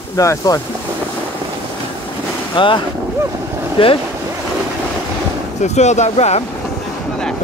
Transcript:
No, it's fine. Good? So straight up that ramp.